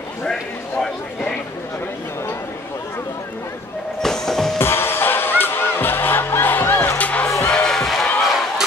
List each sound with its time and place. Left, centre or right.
0.2 s a sound: centre
4.0 s music: centre
4.6 s honk: left
7.4 s music: centre